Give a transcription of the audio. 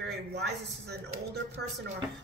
Very wise. This is an older person or